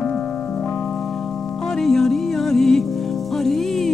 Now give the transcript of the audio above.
Արի, արի, արի, արի։